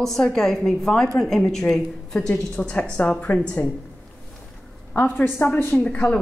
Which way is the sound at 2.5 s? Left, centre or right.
Left.